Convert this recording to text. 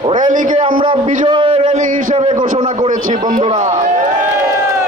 র্যালিকে আমরা বিজয় র্যালি হিসেবে ঘোষণা করেছি বন্ধুরা।